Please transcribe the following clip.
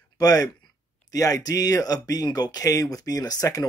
But the idea of being okay with being a second